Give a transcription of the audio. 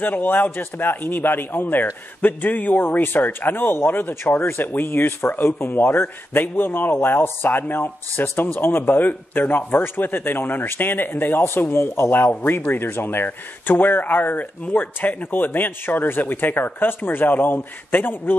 That'll allow just about anybody on there. But do your research. I know a lot of the charters that we use for open water, they will not allow Sidemount systems on a boat. They're not versed with it. They don't understand it. And they also won't allow rebreathers on there. To where our more technical advanced charters that we take our customers out on, they don't really